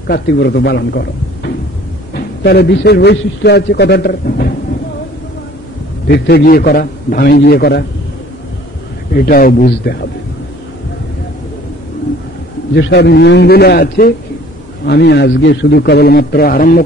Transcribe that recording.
কার্তিক ব্রত পালন করো। তাহলে বিশেষ বৈশিষ্ট্য আছে কথাটার, তীর্থে গিয়ে করা, ধামে গিয়ে করা, এটাও বুঝতে হবে। যেসব নিয়মগুলো আছে আমি আজকে শুধু কেবলমাত্র আরম্ভ।